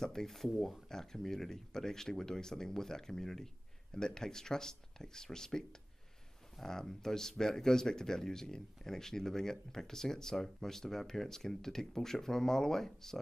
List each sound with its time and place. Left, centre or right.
0.0 s speech: centre